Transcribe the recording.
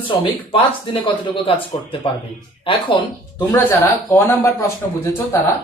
শ্রমিক 5 দিনে কতটুকু কাজ করতে পারবে? এখন তোমরা যারা ক নাম্বার প্রশ্ন বুঝেছো তারা।